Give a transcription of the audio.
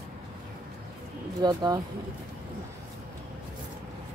ज़्यादा।